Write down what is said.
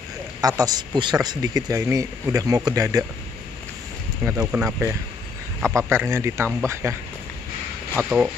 Atas pusar sedikit ya, ini udah mau ke dada. Nggak tahu kenapa ya. Apa pernya ditambah ya, atau